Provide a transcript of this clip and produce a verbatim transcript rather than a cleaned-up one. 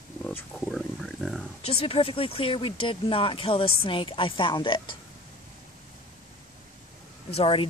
Well, it's recording right now. Just to be perfectly clear, we did not kill this snake. I found it. It was already